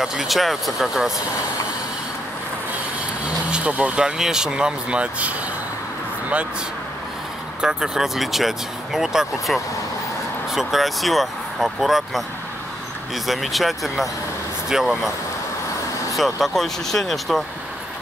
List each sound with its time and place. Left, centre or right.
0.0 s speech: centre
3.3 s vehicle: centre
4.2 s speech: centre
7.6 s speech: centre
16.2 s speech: centre